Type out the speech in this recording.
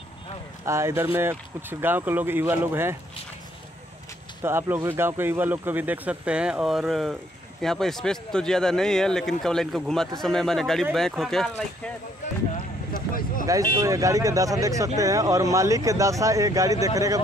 इधर में कुछ गांव के लोग, युवा लोग हैं, तो आप लोग भी गांव के युवा लोग को भी देख सकते हैं। और यहाँ पर स्पेस तो ज़्यादा नहीं है, लेकिन कल इनको घुमाते समय मैंने गाड़ी बैक होके गाइस, तो ये गाड़ी के दासा देख सकते हैं और मालिक के दासा ये गाड़ी देखने के।